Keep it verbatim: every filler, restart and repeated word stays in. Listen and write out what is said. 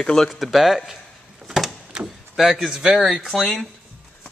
Take a look at the back. Back is very clean.